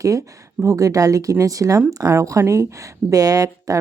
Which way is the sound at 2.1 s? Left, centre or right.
Right.